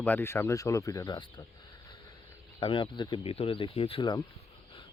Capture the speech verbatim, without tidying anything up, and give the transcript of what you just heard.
বাড়ির সামনে ষোলো ফিটের রাস্তা। আমি আপনাদেরকে ভিতরে দেখিয়েছিলাম।